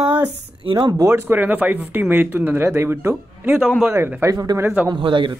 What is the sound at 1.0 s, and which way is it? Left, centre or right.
Speech, right.